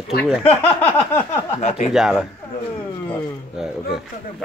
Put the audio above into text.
Chú đây. Chú già rồi. Rồi, ok.